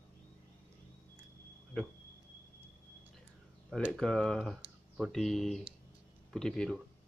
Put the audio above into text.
Aduh. Balik ke bodi putih biru.